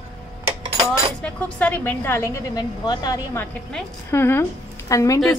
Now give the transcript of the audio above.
और इसमें खूब सारी मिंट डालेंगे, अभी मिंट बहुत आ रही है मार्केट में। And mint is